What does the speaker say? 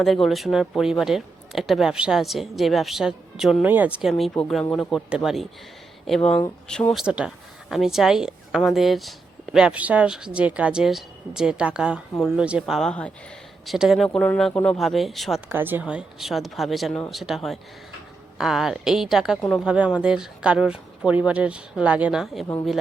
আমাদের গোলুসোনার পরিবারের একটা ব্যবসা আছে, যে ব্যবসার জন্যই আজকে আমি এই প্রোগ্রামগুলো করতে পারি এবং সমস্তটা আমি চাই আমাদের ব্যবসার যে কাজের যে টাকা মূল্য যে পাওয়া হয় সেটা যেন কোনো না কোনোভাবে সৎ কাজে হয়, সৎভাবে যেন সেটা হয়। আর এই টাকা কোনোভাবে আমাদের কারোর পরিবারের লাগে না এবং।